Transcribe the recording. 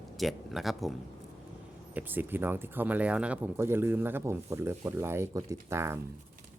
7 นะครับผม FC พี่น้องที่เข้ามาแล้วนะครับผมก็อย่าลืมนะครับผมกด love กดไลค์กดติดตาม